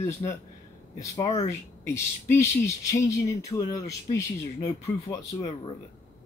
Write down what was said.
There's no, as far as a species changing into another species, there's no proof whatsoever of it.